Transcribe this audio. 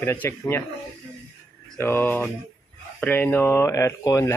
Pina-check niya. So, preno, aircon, lahat.